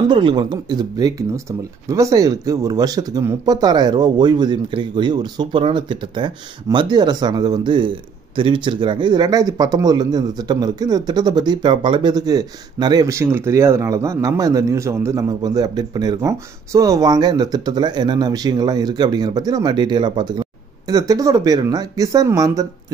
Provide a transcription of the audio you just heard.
நண்பர்களுக்கு வணக்கம். இது பிரேக்கிங் நியூஸ் தமிழ். விவசாயிகளுக்கு ஒரு வருஷத்துக்கு 36,000 ரூபா ஓய்வூதியம் கிடைக்கக்கூடிய ஒரு சூப்பரான திட்டத்தை மத்திய அரசானது வந்து தெரிவிச்சிருக்கிறாங்க. இது 2019லேருந்து இந்த திட்டம் இருக்குது. இந்த திட்டத்தை பற்றி பல பேருக்கு நிறைய விஷயங்கள் தெரியாதனால தான் நம்ம இந்த நியூஸை வந்து நம்ம இப்போ வந்து அப்டேட் பண்ணியிருக்கோம். ஸோ வாங்க, இந்த திட்டத்தில் என்னென்ன விஷயங்கள்லாம் இருக்குது அப்படிங்கிறத பற்றி நம்ம டீட்டெயிலாக பார்த்துக்கலாம். இந்த திட்டத்தோட பேர் என்ன? கிசான் மான்தன்.